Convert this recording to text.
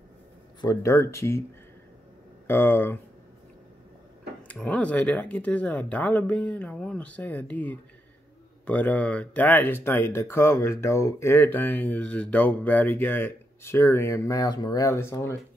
for dirt cheap. I want to say, did I get this at a dollar bin? I want to say I did. But I just think the cover is dope. Everything is just dope about it. Got Shuri and Miles Morales on it.